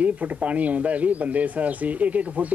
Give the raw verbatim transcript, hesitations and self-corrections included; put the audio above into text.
ویہہ فٹ پانی آؤندا ہے، ویہہ بندے ساں اسیں، اک اک فٹ۔